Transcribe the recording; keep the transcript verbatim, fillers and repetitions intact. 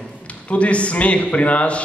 Tudi smeh prinaša.